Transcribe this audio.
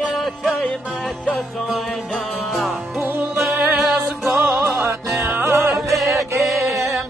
Kullës gote.